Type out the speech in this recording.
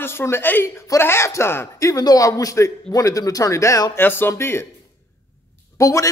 From the A for the halftime, even though I wish they wanted them to turn it down, as some did. But what they